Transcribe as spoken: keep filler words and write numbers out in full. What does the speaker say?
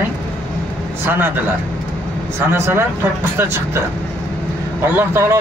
Sanadilar. Sanasalar to'qqizta chiqdi. Alloh taolo.